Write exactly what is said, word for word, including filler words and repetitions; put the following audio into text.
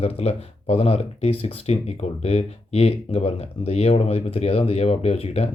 இடத்துல பதினாறு T sixteen equal to A. இங்கே பாருங்கள், இந்த ஏவோட மதிப்பு தெரியாது, அந்த ஏவை அப்படியே வச்சுக்கிட்டேன்.